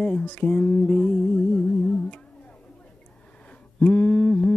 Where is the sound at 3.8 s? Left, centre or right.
Left.